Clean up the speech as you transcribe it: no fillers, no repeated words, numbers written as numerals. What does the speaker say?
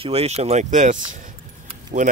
Situation like this, when